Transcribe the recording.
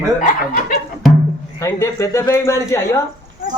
అంటే పెద్ద పేయి మనిషి. అయ్యో.